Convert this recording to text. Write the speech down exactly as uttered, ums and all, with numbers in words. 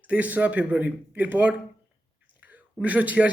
তেসরা ফেব্রুয়ারি। এরপর উনিশশো ছিয়াশি।